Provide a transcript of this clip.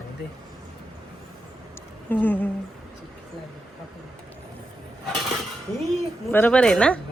बरोबर आहे ना?